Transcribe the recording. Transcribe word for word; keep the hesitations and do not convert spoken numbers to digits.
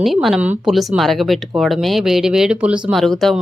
మనం పులుసు మరగబెట్టుకోవడమే. వేడి వేడి పులుసు మరుగుతూ.